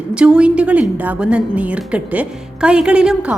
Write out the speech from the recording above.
ജോയിന്റുകളിൽ ഉണ്ടാകുന്ന നീർക്കെട്ട്, കൈകളിലും